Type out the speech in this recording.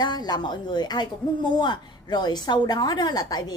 Là mọi người ai cũng muốn mua. Rồi sau đó đó là tại vì.